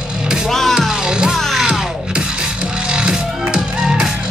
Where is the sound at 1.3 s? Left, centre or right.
Centre.